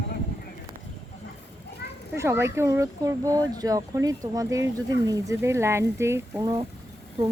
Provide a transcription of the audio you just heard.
তো সবাইকে অনুরোধ করব, যখনই তোমাদের যদি নিজেদের ল্যান্ডে কোনো।